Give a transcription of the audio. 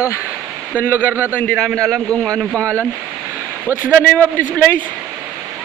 Itong lugar na to, hindi namin alam kung anong pangalan. What's the name of this place?